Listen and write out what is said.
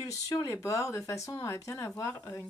Sur les bords de façon à bien avoir une